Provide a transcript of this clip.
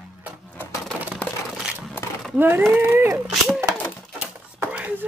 Let it rip.